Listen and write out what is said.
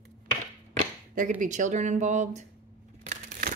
There could be children involved.